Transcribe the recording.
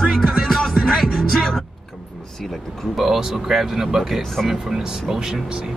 Coming from the sea like the crew. But also crabs in a bucket coming from this ocean. See?